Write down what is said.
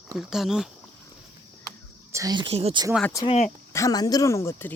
일단은 자, 이렇게 이거 지금 아침에 다 만들어 놓은 것들이.